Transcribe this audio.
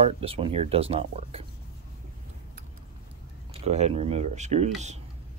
This one here does not work. Let's go ahead and remove our screws.